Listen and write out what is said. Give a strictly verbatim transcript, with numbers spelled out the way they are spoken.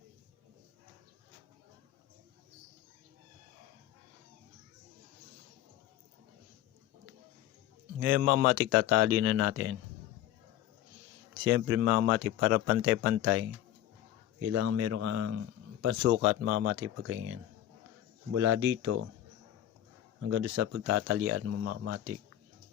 Ngayon mga kamatik, tatali na natin. Siyempre mga kamatik, para pantay-pantay, kailangan meron kang pansukat mga kamatik pag ganyan. Mula dito hanggang doon sa pagtatalian mo mga kamatik.